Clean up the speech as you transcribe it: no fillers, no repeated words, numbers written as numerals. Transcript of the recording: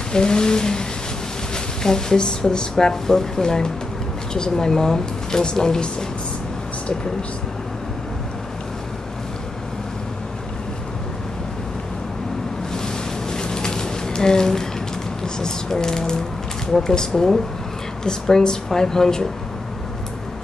And got this for the scrapbook when I pictures of my mom. Brings 96 stickers. And this is for work in school. This brings 500.